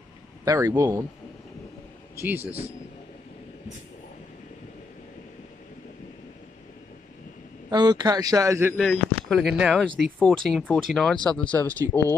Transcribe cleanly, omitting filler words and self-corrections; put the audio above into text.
Very worn. Jesus. I will catch that as it leaves. Pulling in now is the 1449 Southern Service to Oare.